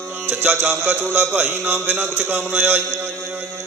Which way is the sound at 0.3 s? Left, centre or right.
Right.